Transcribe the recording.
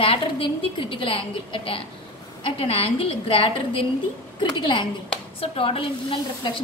Greater than the critical angle, at an angle greater than the critical angle. So total internal reflection.